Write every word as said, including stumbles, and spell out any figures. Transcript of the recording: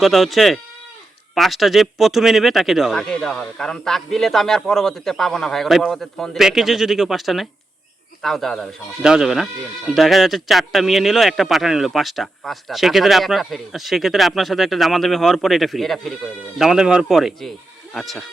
কথা হচ্ছে পাঁচটা যে প্রথমে নেবে তাকে দেওয়া হবে। তাকেই দেওয়া হবে, কারণ তাক দিলে তো আমি আর পরবর্তীতে পাবো না ভাই। এখন ভাই, পরবর্তীতে ফোন দিলে প্যাকেজে যদি কেউ পাঁচটা নেয় তাও দেওয়া যাবে, সমস্যা দেওয়া যাবে না? জি, ইনশাআল্লাহ। দেখা যাচ্ছে চারটা মেয়ে নিল, একটা পাঠা নিল, পাঁচটা। সেক্ষেত্রে পাঁচটা, তার সাথে আপনার একটা ফ্রি। সেক্ষেত্রে আপনার সাথে একটা দামাদামি হওয়ার পরে এটা ফ্রি। এটা ফ্রি করে দেবেন। দামাদামি হওয়ার পরে। জি। আচ্ছা।